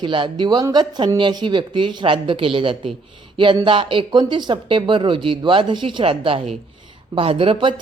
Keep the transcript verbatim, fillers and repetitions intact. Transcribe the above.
दिवंगत संन्यासी व्यक्ती श्राद्ध केले जाते. यंदा एकोणतीस सप्टेंबर रोजी द्वादशी श्राद्ध आहे. भाद्रपद.